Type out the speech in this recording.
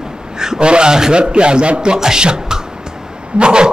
और आखिरत के अजाब तो अशक, बहुत।